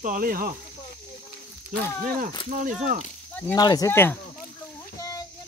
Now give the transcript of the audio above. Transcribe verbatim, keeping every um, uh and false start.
Nó li hả? Rồi, đây nè, nó li sao? Nó li xí tiền.